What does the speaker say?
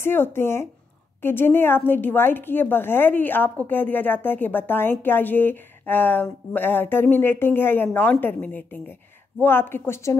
ऐसे होते हैं कि जिन्हें आपने डिवाइड किए बगैर ही आपको कह दिया जाता है कि बताएं क्या ये टर्मिनेटिंग है या नॉन टर्मिनेटिंग है। वो आपके क्वेश्चन।